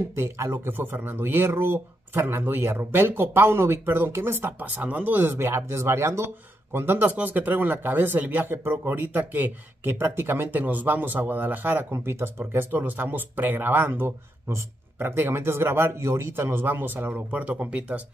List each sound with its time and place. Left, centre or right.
0.1 s speech: right
0.7 s speech: right